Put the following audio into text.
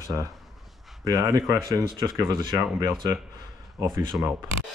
So, but yeah, any questions, just give us a shout and we'll be able to offer you some help.